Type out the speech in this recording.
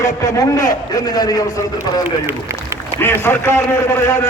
ഉണ്ട് എന്ന് ഞാൻ ഈ അവസരത്തിൽ പറയാൻ കഴിയുന്നു. ഈ സർക്കാരിനോട് പറയാൻ.